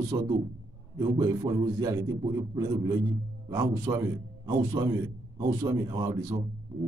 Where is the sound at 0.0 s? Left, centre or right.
Centre.